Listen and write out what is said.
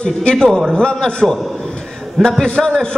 І договор. Головне, що? Написали, що